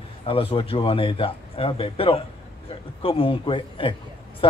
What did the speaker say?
alla sua giovane età. Vabbè, però comunque, ecco.